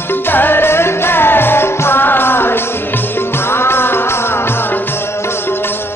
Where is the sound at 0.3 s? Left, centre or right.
Left.